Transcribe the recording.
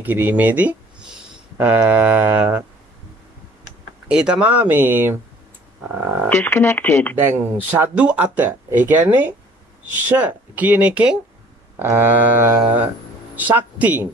කිරීමේදී ඒ තමා මේ Disconnected. දැන් ෂදු අත, ඒ කියන්නේ ෂ කියන එකෙන් ශක්තීන්.